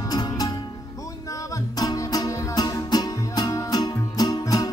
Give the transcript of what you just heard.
Una banda que me dé la bienvenida.